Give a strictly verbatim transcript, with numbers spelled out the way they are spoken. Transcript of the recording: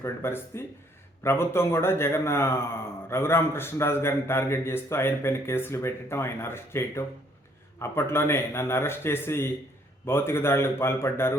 పరిస్థితి. ప్రభుత్వం కూడా జగన్ రఘురామకృష్ణరాజు గారిని టార్గెట్ చేస్తూ ఆయన పైన కేసులు పెట్టడం, ఆయన అరెస్ట్ చేయటం, అప్పట్లోనే నన్ను అరెస్ట్ చేసి భౌతిక దాడులకు పాల్పడ్డారు.